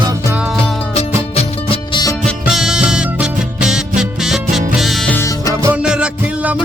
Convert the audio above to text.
দশা। শ্রাবণে রাখিলাম।